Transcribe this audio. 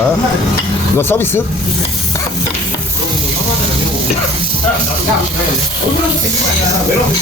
이거 서비스?